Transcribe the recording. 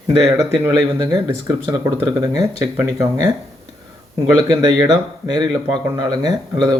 இந்த இடத்தின் விலை வந்துங்க டிஸ்கிரிப்ஷனில் கொடுத்துருக்குதுங்க, செக் பண்ணிக்கோங்க. உங்களுக்கு இந்த இடம் நேரில் பார்க்கணுன்னாலுங்க அல்லது